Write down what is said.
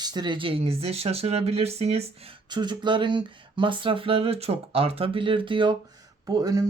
Yetiştireceğinizi şaşırabilirsiniz. Çocukların masrafları çok artabilir diyor. Bu önüm.